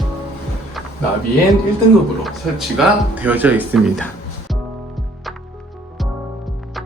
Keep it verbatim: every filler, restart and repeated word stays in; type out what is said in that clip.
나비엔 일 등급으로 설치가 되어져 있습니다.